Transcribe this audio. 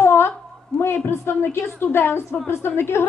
Ми, представники студентства, представники